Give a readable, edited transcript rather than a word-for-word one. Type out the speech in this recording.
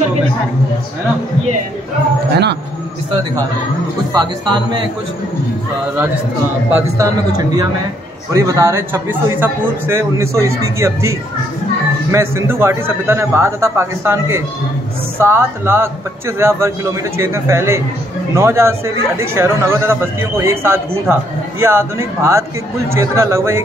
है ना, है ना, इस तरह दिखा रहे हैं। तो कुछ पाकिस्तान में, कुछ राजस्थान, पाकिस्तान में, कुछ इंडिया में। और ये बता रहे हैं 2600 ईसा पूर्व से 1900 ईस्वी की अवधि में सिंधु घाटी सभ्यता ने भारत तथा पाकिस्तान के 7,25,000 वर्ग किलोमीटर क्षेत्र में फैले 9,000 से भी अधिक शहरों, नगरों तथा बस्तियों को एक साथ गूंथा। यह आधुनिक भारत के कुल क्षेत्र का लगभग एक